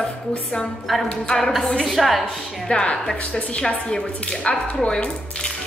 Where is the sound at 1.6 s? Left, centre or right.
Centre.